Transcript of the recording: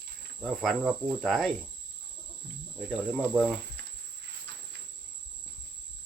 ว่าฝันว่าปู่ตาย เขาเจ้าเลยมาเบิ่ง